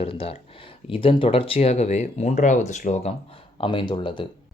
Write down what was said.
இருந்தார். இதன் தொடர்ச்சியாகவே மூன்றாவது ஸ்லோகம் அமைந்துள்ளது.